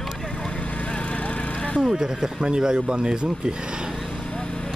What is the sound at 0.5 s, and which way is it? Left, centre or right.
Vehicle, left.